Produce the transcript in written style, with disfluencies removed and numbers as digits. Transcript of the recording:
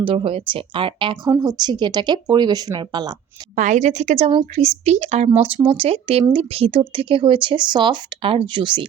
হয়েছে। আর এখন হচ্ছে গিয়ে এটাকে পরিবেশনের পালা। বাইরে থেকে যেমন ক্রিস্পি আর মচমচে, তেমনি ভিতর থেকে হয়েছে সফট আর জুসি।